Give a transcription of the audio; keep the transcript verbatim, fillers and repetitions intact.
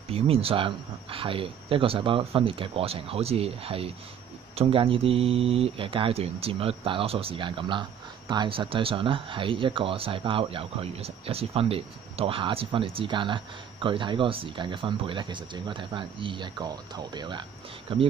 表面上係一個細胞分裂嘅過程，好似係中間呢啲嘅階段佔咗大多數時間咁啦。但係實際上咧，喺一個細胞由佢一次分裂到下一次分裂之間咧，具體嗰個時間嘅分配咧，其實就應該睇翻呢一個圖表嘅。咁呢。